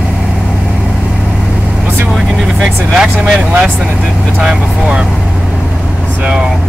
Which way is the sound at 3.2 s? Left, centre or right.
Centre.